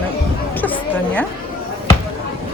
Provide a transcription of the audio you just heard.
Czysty, nie?